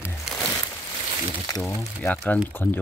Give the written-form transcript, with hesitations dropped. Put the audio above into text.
이것도 약간 건조.